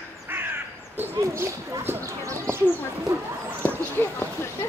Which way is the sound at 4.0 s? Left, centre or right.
Left.